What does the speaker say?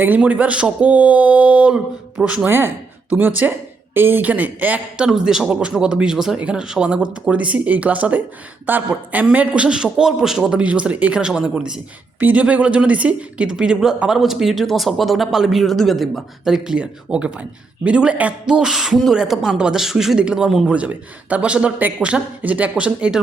Dangling modifier সকল প্রশ্ন, হ্যাঁ, তুমি হচ্ছে এইখানে একটা রুলস দিয়ে সকল প্রশ্ন গত 20 বছর এখানে সমাধান করে দিছি এই ক্লাসটাতে। তারপর এমএড কোশ্চেন সকল প্রশ্ন গত 20 বছর এখানে সমাধান করে দিছি। পিডিএফ এগুলোর জন্য দিছি, কিন্তু পিডিএফগুলো আবার বলছি, পিডিএফ তোমার সব কথা না পারলে ভিডিওটা দুবার দেখবা, তাহলে clear. Okay fine. ভিডিওগুলো এত সুন্দর, এত পান্তা বাজার শুয়ে শুয়ে দেখলে তোমার মন ভরে যাবে। তারপর সে ধর ট্যাগ কোশ্চেন, এই যে ট্যাগ কোশ্চেন এইটার।